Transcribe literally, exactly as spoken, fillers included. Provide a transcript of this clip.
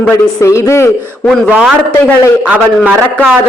செய்து உன் வார்த்தைகளை அவன் மறக்காத.